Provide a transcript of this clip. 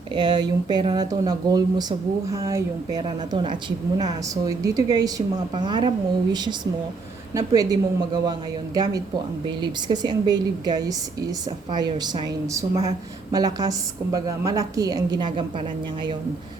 Yung pera na to na goal mo sa buhay, yung pera na to na achieve mo na. So dito guys, yung mga pangarap mo, wishes mo, na pwede mong magawa ngayon gamit po ang bay leaves. Kasi ang bay leaf guys is a fire sign. So malakas, kumbaga malaki ang ginagampanan niya ngayon.